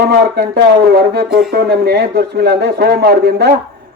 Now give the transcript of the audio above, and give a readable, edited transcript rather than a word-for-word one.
ಸೋಮವಾರ ಕಂಟ ಅವರು ವರದಿ ಕೊಟ್ಟು ನಮ್ಗೆ ನ್ಯಾಯ ದೊರಕಿಲ್ಲ ಅಂದ್ರೆ ಸೋಮವಾರದಿಂದ.